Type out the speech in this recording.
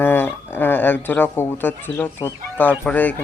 এক জোড়া কবুতর ছিল। তো তারপরে এখানে।